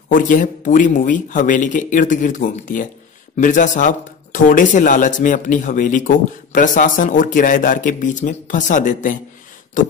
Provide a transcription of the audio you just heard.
और यह पूरी मूवी हवेली के इर्द गिर्द घूमती है। मिर्जा साहब थोड़े से लालच में अपनी हवेली को प्रशासन और किराएदार के बीच में फंसा देते हैं। तो।